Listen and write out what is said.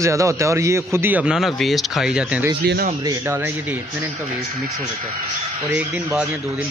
ज़्यादा होता है और ये खुद ही अपना ना वेस्ट खाई जाते हैं, तो इसलिए ना हम रेत डाल रहे हैं, ये रेत में ना इनका वेस्ट मिक्स हो जाता है और एक दिन बाद या 2 दिन।